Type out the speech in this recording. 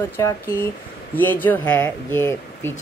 सोचा कि ये जो है ये।